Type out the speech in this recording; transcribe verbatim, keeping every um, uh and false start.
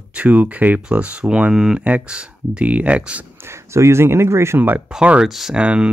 two k plus one x dx. So using integration by parts and